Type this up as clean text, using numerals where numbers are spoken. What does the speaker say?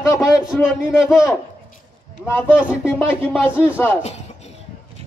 ΚΚΕ είναι εδώ να δώσει τη μάχη μαζί σας.